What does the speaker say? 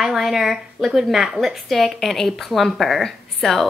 Eyeliner, liquid matte lipstick, and a plumper. So